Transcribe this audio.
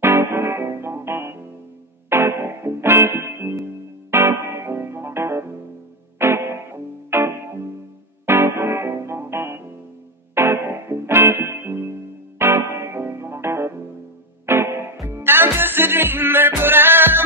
I'm just a dreamer, but I'm.